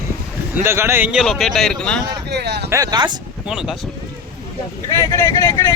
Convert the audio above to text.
இந்த கடை எங்கே லொக்கேட் ஆயிருக்குன்னா, ஏ காசு மூணு காசு.